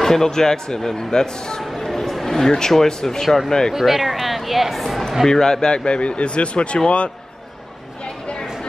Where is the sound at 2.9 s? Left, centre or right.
Left.